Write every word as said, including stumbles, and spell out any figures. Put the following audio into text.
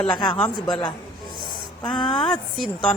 ละค่ะหอมสิเบิดละ ป้าดสิ้นตอน